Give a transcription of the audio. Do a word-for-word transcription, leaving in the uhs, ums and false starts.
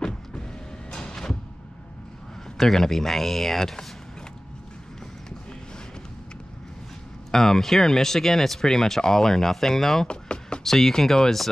They're gonna be mad. Um, here in Michigan, it's pretty much all or nothing though. So you can go as